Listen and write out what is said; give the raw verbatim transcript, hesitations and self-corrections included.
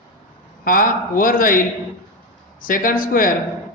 हा वर जाईल, सेकंड स्क्वेअर.